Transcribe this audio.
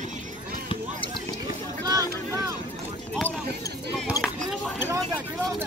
Get on that, get on that.